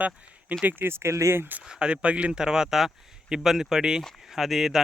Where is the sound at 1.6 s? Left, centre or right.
Centre.